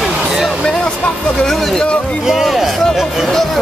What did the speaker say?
What's up, man? What's my fucking hood, yo? Yeah. What's up,